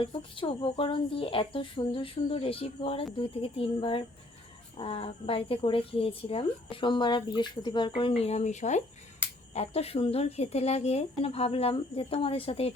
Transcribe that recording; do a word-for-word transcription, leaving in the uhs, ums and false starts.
অল্প কিছু উপকরণ দিয়ে এত সুন্দর সুন্দর রেসিপি করা দুই থেকে তিনবার বাড়িতে করে খেয়েছিলাম। সোমবার আর বৃহস্পতিবার করে নিরামিষ হয়, এত সুন্দর খেতে লাগে। মানে ভাবলাম যে তোমাদের সাথে।